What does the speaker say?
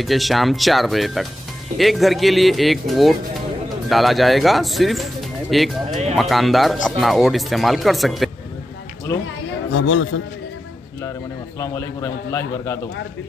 के शाम 4 बजे तक। एक घर के लिए एक वोट डाला जाएगा, सिर्फ एक मकानदार अपना वोट इस्तेमाल कर सकते हैं। बोलो। हाँ बोलो सर। अस्सलाम वालेकुम रहमतुल्लाहि वबरकातुहू।